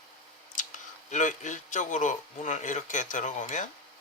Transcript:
일로 일쪽으로 문을 이렇게 들어보면.